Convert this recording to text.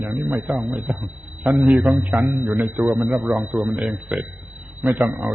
อย่างนี้ไม่ต้องไม่ต้องฉันมีของฉันอยู่ในตัวมันรับรองตัวมันเองเสร็จ ไม่ต้องเอา